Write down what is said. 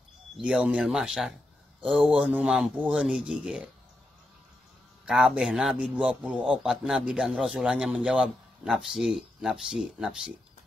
Di yaumil mahsyar eueuh nu mampuheun hiji ge. Kabeh nabi 24 nabi dan rasul hanya menjawab nafsi, nafsi, nafsi.